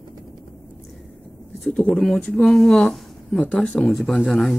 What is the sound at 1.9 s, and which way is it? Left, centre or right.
Speech, centre.